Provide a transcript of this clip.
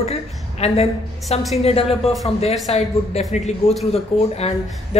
And then some senior developer from their side would definitely go through the code, and there